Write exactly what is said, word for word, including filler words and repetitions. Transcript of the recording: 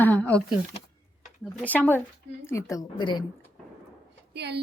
ಹಾಂ, okay okay. ಶಾಂಬರ್ ಇತ್ತವು biryani.